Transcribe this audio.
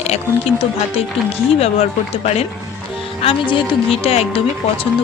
এখন কিন্তু ভাতে একটু ঘি ব্যবহার করতে পারেন। আমি যেহেতু ঘিটা একদমই পছন্দ